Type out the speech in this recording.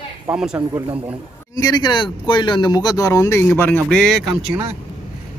பாம்பன் சாமி கோயில் தான் போகணும். இங்கே இருக்கிற கோயில் அந்த முகத்வாரம் வந்து இங்கே பாருங்கள், அப்படியே காமிச்சிங்கன்னா.